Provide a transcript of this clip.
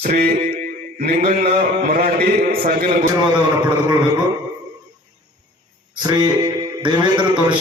ಶ್ರೀ ನಿಂಗಣ್ಣ ಮರಾಠಿ ಸಾಕಿನ ಆಶೀರ್ವಾದವನ್ನು ಪಡೆದುಕೊಳ್ಬೇಕು. ಶ್ರೀ ದೇವೇಂದ್ರ.